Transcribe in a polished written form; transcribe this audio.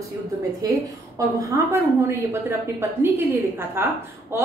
उस युद्ध में थे और वहां पर उन्होंने ये पत्र अपनी पत्नी के लिए लिखा था। और।